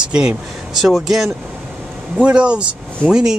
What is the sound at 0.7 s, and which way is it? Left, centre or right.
Speech, centre.